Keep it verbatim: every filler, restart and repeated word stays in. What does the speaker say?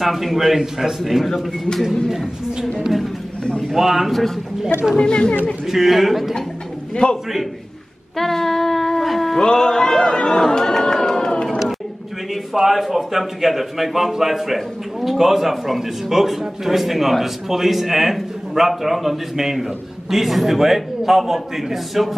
Something very interesting. One, two, three. Ta-da! Whoa! twenty-five of them together to make one flat thread. Goes up from these hooks, twisting on these pulleys and wrapped around on this main wheel. This is the way how obtain this silk.